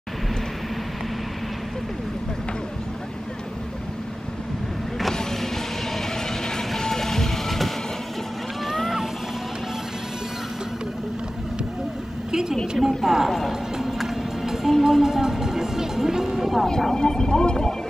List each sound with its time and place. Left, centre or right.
5.1 s power windows: centre
5.9 s train: centre
8.6 s a sound: centre
12.3 s a sound: centre
12.7 s a woman's voice: centre
13.5 s clip-clop: centre
14.0 s music: centre
16.6 s speech: centre